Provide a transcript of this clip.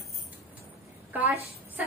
काश।